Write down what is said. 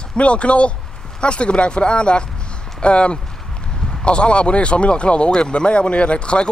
Milan Knol, hartstikke bedankt voor de aandacht. Als alle abonnees van Milan Knol ook even bij mij abonneren, dan heb ik gelijk.